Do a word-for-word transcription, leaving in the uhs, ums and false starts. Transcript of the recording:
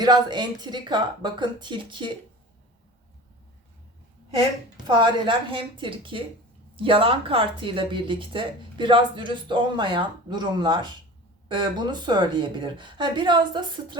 Biraz entrika, bakın tilki, hem fareler hem tilki, yalan kartıyla birlikte biraz dürüst olmayan durumlar, bunu söyleyebilir. Ha, biraz da stres.